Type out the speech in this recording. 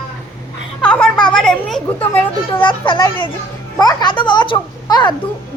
আমার বাবার এমনি গুঁতো মেরে দুটো দাঁত ফেলাই দিয়েছে। বাবা কাঁদো, বাবা চোখ।